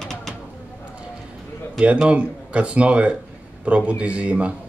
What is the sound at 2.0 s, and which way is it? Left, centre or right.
Speech, right.